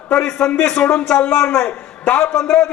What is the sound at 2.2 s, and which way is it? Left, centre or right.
Speech, centre.